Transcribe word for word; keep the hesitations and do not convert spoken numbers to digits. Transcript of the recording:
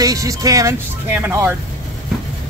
She's camming. She's camming hard.